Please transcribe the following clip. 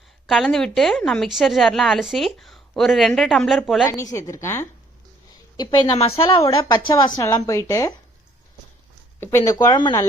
கலந்து விட்டு நான் மிக்சர் ஜார்லாம் அலசி ஒரு 2.5 டம்ளர் போல் தண்ணி சேர்த்துருக்கேன். இப்போ இந்த மசாலாவோட பச்சை வாசனைலாம் போயிட்டு இப்போ இந்த குழம்பு நல்லா